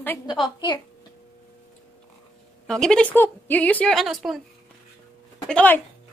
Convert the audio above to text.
Ay, oh, here. Oh, give me the scoop. You use your ano spoon. Wait a while.